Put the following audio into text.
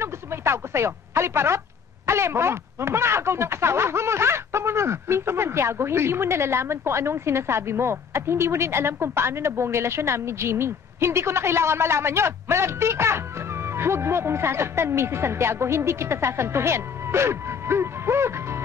Anong gusto mo itawag ko sa'yo? Haliparot? Alembo? Mama, Mama. Mga agaw ng asawa? Mama, Ha? Tama na. Mrs. Tama na. Santiago, hindi mo nalalaman kung anong sinasabi mo. At hindi mo rin alam kung paano nabuo ang relasyon namin ni Jimmy. Hindi ko na kailangan malaman yon. Malandi ka! Huwag mo akong sasaktan, Mrs. Santiago. Hindi kita sasantuhin. Babe! Babe, wag!